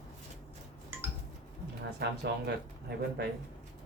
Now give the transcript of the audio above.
532ก็ให้เพิ่นไป